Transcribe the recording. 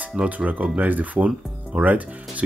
not to recognize the phone. All right, so